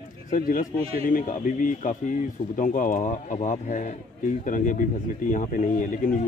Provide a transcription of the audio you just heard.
Sir, जिला sports stadium में अभी भी काफ़ी सुविधाओं का अभाव है, कई तरह की अभी फैसिलिटी यहाँ पे नहीं है, लेकिन।